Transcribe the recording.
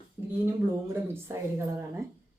ഗ്രീനും ബ്ലൂവും കൂടെ മിക്സ് ആയൊരു കളറാണ്.